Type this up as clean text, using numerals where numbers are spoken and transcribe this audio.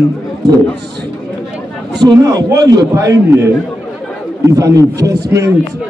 Ports. So now, what you're buying here is an investment.